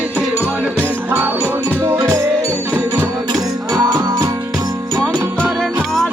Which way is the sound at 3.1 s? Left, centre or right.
Right.